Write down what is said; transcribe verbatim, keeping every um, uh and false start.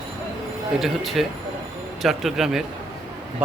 এটা হচ্ছে চট্টগ্রামের।